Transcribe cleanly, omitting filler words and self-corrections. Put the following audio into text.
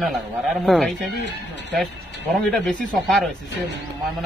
ନାଇଁ ଲାଗବାର। ଆର୍ ମୁଇଁ ଖାଇଛେଁ ବି ଟେଷ୍ଟ, ବରଂ ଏଇଟା ବେଶୀ ସଫା ରହେସି ସେ ମାନେ।